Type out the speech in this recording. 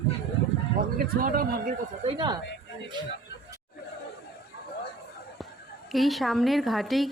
গঙ্গাকে ছোঁয়াটা ভাগ্যের কথা, তাই না? এই সামনের ঘাটেই।